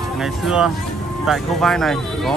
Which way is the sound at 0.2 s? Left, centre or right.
Centre.